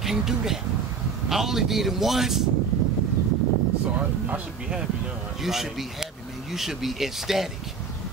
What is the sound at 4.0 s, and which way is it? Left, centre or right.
Speech, centre.